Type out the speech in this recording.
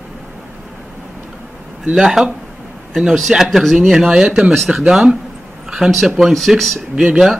نلاحظ انه السعة التخزينية هنا تم استخدام 5.6 جيجا.